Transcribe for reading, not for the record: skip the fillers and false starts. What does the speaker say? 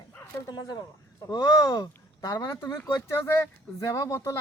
চল তো মজা বাবা। ও, তার মানে তুমি করছো যে যেবা বোতল।